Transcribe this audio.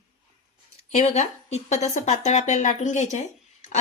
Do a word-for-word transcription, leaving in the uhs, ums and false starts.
हे बघा, इतपत असं पातळ आपल्याला लाटून घ्यायचं आहे.